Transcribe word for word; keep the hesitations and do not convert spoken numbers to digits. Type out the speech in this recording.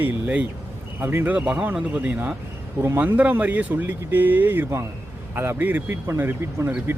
இல்லை அப்படின்றத பகவான் வந்து பார்த்தீங்கன்னா ஒரு மந்திரம் மாதிரியே சொல்லிக்கிட்டே இருப்பாங்க. அதை அப்படியே ரிப்பீட் பண்ண ரிப்பீட் பண்ண ரிப்பீட்.